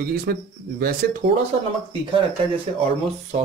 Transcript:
क्योंकि इसमें वैसे थोड़ा सा नमक तीखा रखा है, जैसे ऑलमोस्ट।